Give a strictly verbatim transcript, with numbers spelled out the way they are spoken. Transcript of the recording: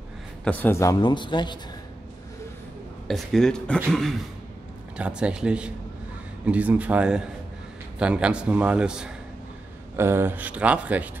Das Versammlungsrecht. Es gilt tatsächlich in diesem Fall dann ganz normales äh, Strafrecht.